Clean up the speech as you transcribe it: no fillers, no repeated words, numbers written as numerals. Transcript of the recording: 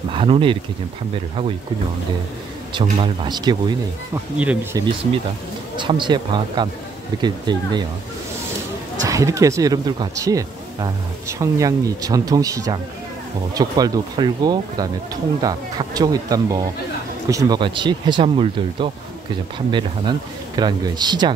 10,000원에 이렇게 지금 판매를 하고 있군요. 네, 정말 맛있게 보이네요. 이름이 재밌습니다. 참새 방앗간 이렇게 돼 있네요. 자, 이렇게 해서 여러분들 같이 청량리 전통시장 족발도 팔고 그 다음에 통닭 각종 일단 뭐 보시는 바와 같이 해산물들도 그저 판매를 하는 그런 그 시장.